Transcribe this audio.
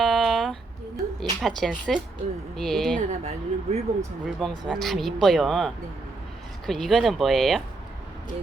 임파첸스? 응, 예. 우리나라 말로는 물봉선. 물봉수가 참 이뻐요. 네. 그럼 이거는 뭐예요?